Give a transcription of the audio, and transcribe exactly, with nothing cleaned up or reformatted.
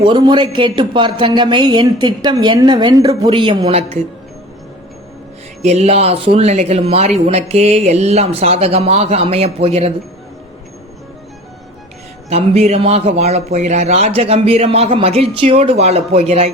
ஒரு முறை கேட்டு தங்கமே, என் திட்டம் என்னவென்று புரியும் உனக்கு. எல்லா சூழ்நிலைகளும் மாறி உனக்கே எல்லாம் சாதகமாக அமையப் போகிறது. கம்பீரமாக வாழப்போகிறாய், ராஜ கம்பீரமாக மகிழ்ச்சியோடு வாழப்போகிறாய்.